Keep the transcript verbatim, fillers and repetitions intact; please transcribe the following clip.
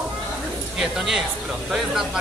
Nie, to nie jest prąd, to jest.